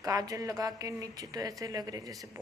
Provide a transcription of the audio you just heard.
काजल लगा के नीचे तो ऐसे लग रहे जैसे।